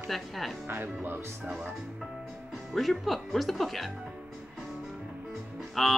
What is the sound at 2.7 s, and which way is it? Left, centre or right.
Speech, centre.